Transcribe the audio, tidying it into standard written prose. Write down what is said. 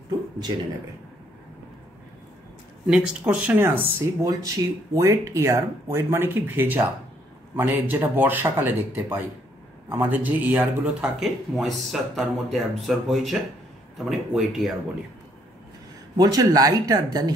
একটু জেনে নেবে। নেক্সট কোশ্চেনে আসছি, বলছি wait air, wait মানে কি ভেজা, মানে যেটা বর্ষাকালে দেখতে পাই, আমাদের যে এয়ারগুলো থাকে ময়েশ্চার তার মধ্যে অ্যাবজর্ব হয়েছে, তার মানে ওয়েট এয়ার বলি। বলছে লাইটার দ্যান।